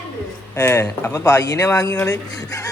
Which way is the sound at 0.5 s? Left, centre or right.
Centre.